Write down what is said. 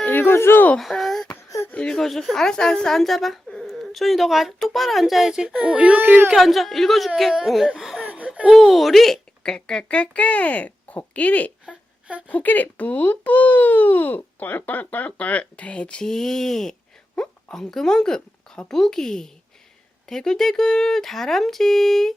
읽어줘. 읽어줘. 알았어, 알았어. 앉아봐. 조니, 너가 똑바로 앉아야지. 이렇게, 이렇게 앉아. 읽어줄게. 오리, 꾀꾀꾀꾀. 코끼리, 코끼리, 뿌뿌. 꼴꼴꼴꼴. 돼지. 어? 엉금엉금, 거북이. 대굴대굴, 다람쥐.